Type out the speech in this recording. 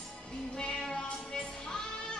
Beware of this heart.